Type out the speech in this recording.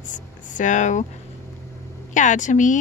So yeah, to me,